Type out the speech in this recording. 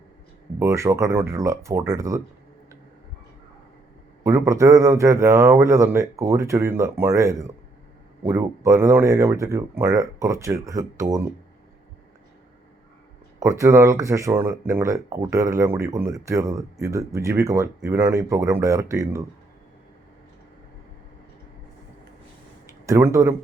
ഷോക്കാടിന് വേണ്ടിയിട്ടുള്ള ഫോട്ടോ എടുത്തത്. ഒരു പ്രത്യേകത എന്താണെന്ന് വെച്ചാൽ രാവിലെ തന്നെ കോരിച്ചൊരിയുന്ന മഴയായിരുന്നു. ഒരു 11 മണിയൊക്കെ ആകുമ്പോഴത്തേക്ക് മഴ കുറച്ച് തോന്നും. കുറച്ച് നാളുകൾക്ക് ശേഷമാണ് ഞങ്ങളെ കൂട്ടുകാരെല്ലാം കൂടി ഒന്ന് എത്തിച്ചേർന്നത്. ഇത് വിജി ബി കമാൽ, ഇവനാണ് ഈ പ്രോഗ്രാം ഡയറക്റ്റ് ചെയ്യുന്നത്. തിരുവനന്തപുരം.